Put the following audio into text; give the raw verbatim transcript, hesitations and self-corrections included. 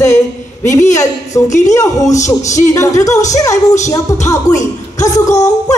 未免自己你也好伤心。人就讲，生来无邪不怕鬼，假使讲。